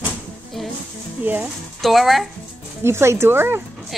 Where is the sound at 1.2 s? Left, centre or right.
Right.